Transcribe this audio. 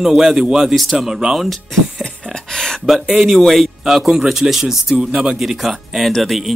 Know where they were this time around. But anyway, congratulations to Nabagereka and the